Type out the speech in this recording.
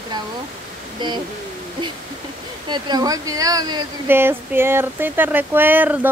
Trabó. Se trabó el video, amigo. Despierto y te recuerdo.